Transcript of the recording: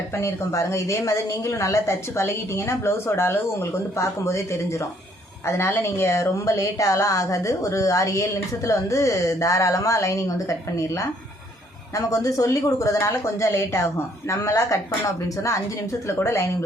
Cut பண்ணியிருக்கோம் பாருங்கள். இதே மாதிரி நீங்களும் நல்லா தச்சு பழகிட்டீங்கன்னா ப்ளவுஸோட அளவு உங்களுக்கு வந்து பார்க்கும்போதே தெரிஞ்சிடும். அதனால் நீங்கள் ரொம்ப லேட்டாகலாம் ஆகாது. ஒரு 6-7 நிமிஷத்தில் வந்து தாராளமாக லைனிங் வந்து கட் பண்ணிடலாம். நமக்கு வந்து சொல்லி கொடுக்குறதுனால கொஞ்சம் லேட் ஆகும். நம்மளாக கட் பண்ணோம் அப்படின்னு சொன்னால் 5 நிமிஷத்தில் கூட லைனிங்.